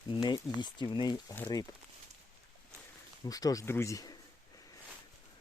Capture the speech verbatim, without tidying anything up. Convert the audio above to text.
Неїстівний гриб. Ну що ж, друзі,